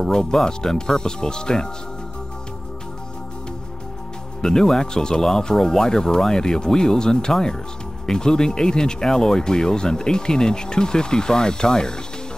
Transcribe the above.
robust and purposeful stance. The new axles allow for a wider variety of wheels and tires, including 8-inch alloy wheels and 18-inch 255 tires.